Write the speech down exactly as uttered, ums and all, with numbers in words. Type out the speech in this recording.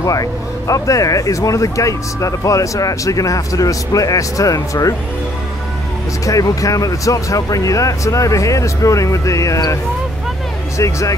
Way. Up there is one of the gates that the pilots are actually going to have to do a split S turn through. There's a cable cam at the top to help bring you that. And over here, this building with the uh, zigzag.